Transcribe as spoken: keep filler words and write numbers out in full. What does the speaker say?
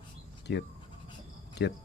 เจ็ด เจ็ด